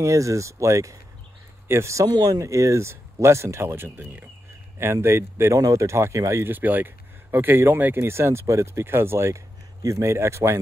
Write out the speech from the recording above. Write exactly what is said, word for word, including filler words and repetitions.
Is, is like, if someone is less intelligent than you and they, they don't know what they're talking about, you just be like, okay, you don't make any sense, but it's because like you've made X, Y, and